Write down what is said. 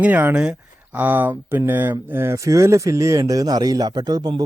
എങ്ങനെയാണ് പിന്നെ fuel fill ചെയ്യേണ്ടതെന്ന് അറിയില്ല. Petrol pump.